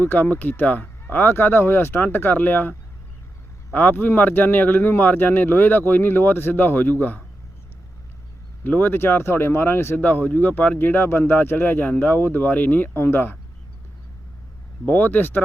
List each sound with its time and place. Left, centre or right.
0.0 s speech: left
8.6 s speech: left
14.8 s speech: left